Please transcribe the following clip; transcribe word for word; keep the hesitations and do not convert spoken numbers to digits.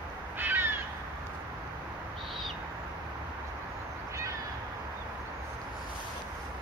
(no speech)